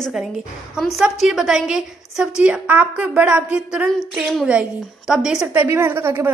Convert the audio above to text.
करेंगे। हम सब चीज़ बताएंगे, सब चीज़ आपके बर्ड आपकी तुरंत टेम हो जाएगी। तो आप देख सकते हैं अभी मैं हल्का करके।